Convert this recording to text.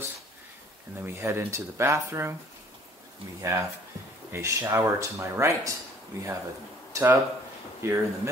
And then we head into the bathroom. We have a shower to my right. We have a tub here in the middle.